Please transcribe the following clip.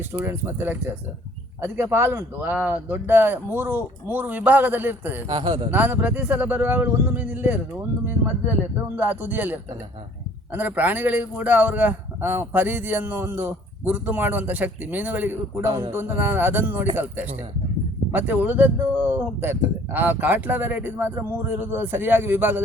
Students ಮತ್ತು lectures. ಅದಕ್ಕೆ ಪಾಲುಂಟು. ಆ ದೊಡ್ಡ ಮೂರು ಮೂರು ವಿಭಾಗದಲ್ಲಿ ಇರ್ತದೆ ಅದು. ನಾನು ಪ್ರತಿ ಸಲ ಬರುವಾಗ ಒಂದು ಮೀನು ಇಲ್ಲೇ ಇರುದು, ಒಂದು ಮೀನು ಮಧ್ಯದಲ್ಲಿ ಇರ್ತದೆ, ಒಂದು ಆ ತುದಿಯಲ್ಲಿ ಇರ್ತದೆ. ಅಂದರೆ ಪ್ರಾಣಿಗಳಿಗೂ ಕೂಡ ಅವ್ರ ಪರಿಧಿಯನ್ನು ಒಂದು ಗುರುತು ಮಾಡುವಂಥ ಶಕ್ತಿ ಮೀನುಗಳಿಗೂ ಕೂಡ ಉಂಟು ಅಂತ ನಾನು ಅದನ್ನು ನೋಡಿ ಕಲಿತೆ ಅಷ್ಟೇ. ಮತ್ತೆ ಉಳಿದದ್ದು ಹೋಗ್ತಾ ಇರ್ತದೆ. ಆ ಕಾಟ್ಲಾ ವೆರೈಟೀಸ್ ಮಾತ್ರ ಮೂರು ಇರುವುದು ಸರಿಯಾಗಿ ವಿಭಾಗದಲ್ಲಿ.